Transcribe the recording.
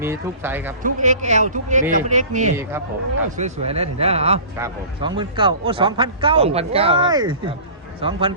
มีทุกไซส์ครับ ทุก XL ทุก X มี double X มี มีครับผมครับ สวยๆเลยนี่นะเอา ครับผม 29,000โอ้2,900 2,900ครับ 2,000